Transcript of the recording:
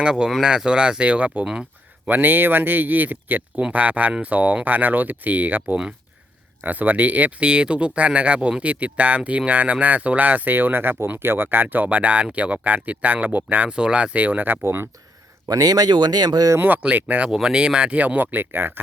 ครับผมอำนาจโซลาร์เซลล์ครับผม วันนี้วันที่ 27 กุมภาพันธ์ 2514 ครับผม สวัสดี FC ทุกๆท่านนะครับผมที่ติดตามทีมงานอำนาจโซลาร์เซลล์นะครับผมเกี่ยวกับการเจาะบาดาลเกี่ยวกับการติดตั้งระบบน้ำโซลาร์เซลล์นะครับผม วันนี้มาอยู่กันที่อำเภอมวกเหล็กนะครับผมวันนี้มาเที่ยวมวกเหล็ก